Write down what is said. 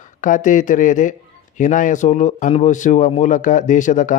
ಖಾತೆ ತೆರೆಯದೆ ಹೀನಾಯ ಸೋಲು ಅನುಭವಿಸುವ ಮೂಲಕ ದೇಶದ.